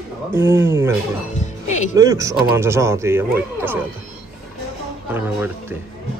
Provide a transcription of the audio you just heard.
Melkein. Ei. No yksi avanse saatiin ja voitto sieltä. Paljon me voitettiin.